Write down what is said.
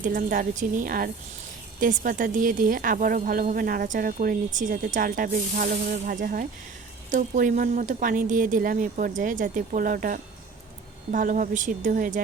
দিলাম দারুচিনি আর তেজপাতা দিয়ে দিয়ে আবারও ভালোভাবে নাড়াচাড়া করে নিচ্ছি যাতে চালটা বেশ ভালোভাবে ভাজা হয়। তো পরিমাণ মতো পানি দিয়ে দিলাম এ পর্যায়ে যাতে পোলাওটা ভালোভাবে সিদ্ধ হয়ে যায়।